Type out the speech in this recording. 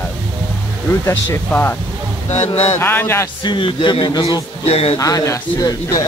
Ültessél fát! Benned! Hányás színűt köpik az Gyere, nézd, gyere, gyere, ide, Hányás színűt ide.